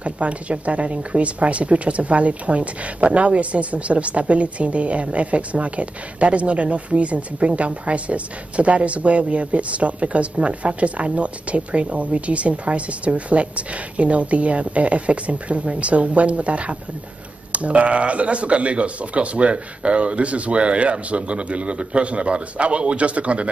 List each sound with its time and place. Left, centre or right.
0.0 s speech: right